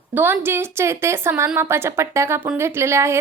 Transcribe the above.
दोन जीन्सचे इथे समान मापाच्या पट्ट्या कापून घेतलेल्या आहेत.